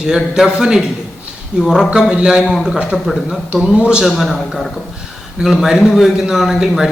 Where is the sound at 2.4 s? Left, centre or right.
Centre.